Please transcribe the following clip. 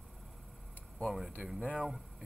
What I'm going to do now